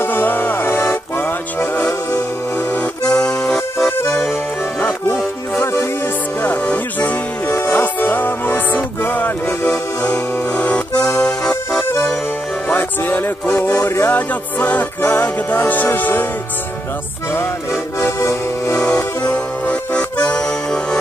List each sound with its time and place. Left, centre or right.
0.0 s music: left
3.1 s accordion: centre
4.8 s music: left
6.4 s music: left
12.7 s music: left
18.0 s accordion: left
18.8 s music: centre
19.2 s accordion: centre